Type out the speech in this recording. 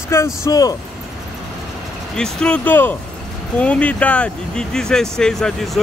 Descansou, extrudou com umidade de 16 a